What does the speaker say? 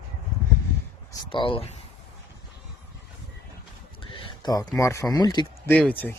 Стала. Так, Марфа мультик дивиться.